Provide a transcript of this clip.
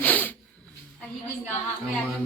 Ahi bin ga ha me.